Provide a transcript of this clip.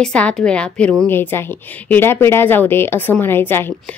7 वेळा फिरवून घ्यायचं आहे. इडापिडा जाऊ दे असं म्हणायचं आहे.